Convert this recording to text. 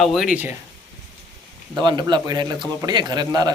આ ઓયડી છે, દવાના ડબલા પડ્યા એટલે ખબર પડી જાય ઘરે જ ના.